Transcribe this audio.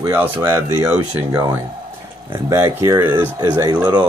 We also have the ocean going. And back here is a little